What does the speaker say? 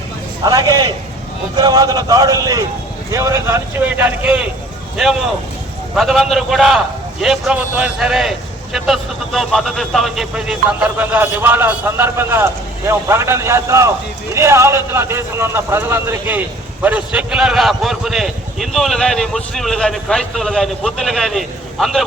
అలాగే ఉగ్రవాదుల దాడుల్ని తీవ్రంగా అణిచివేయడానికి మేము ప్రజలందరూ కూడా ఏ ప్రభుత్వం అయినా సరే చిత్తశుద్ధితో మద్దతు ఇస్తామని చెప్పేసి సందర్భంగా ఇవాళ సందర్భంగా మేము ప్రకటన చేస్తాం. ఇదే ఆలోచన దేశంలో ఉన్న ప్రజలందరికీ మరి సెక్యులర్ గా కోరుకునే హిందువులు కానీ, ముస్లింలు కానీ, క్రైస్తవులు కానీ, బుద్ధులు కానీ అందరూ.